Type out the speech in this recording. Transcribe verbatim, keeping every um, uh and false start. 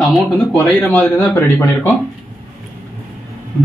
Amount வந்து குறையிற மாதிரி தான் இப்போ ரெடி பண்ணியிருக்கோம்.